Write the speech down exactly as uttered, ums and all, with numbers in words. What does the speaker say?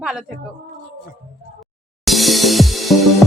ভালো থেকো।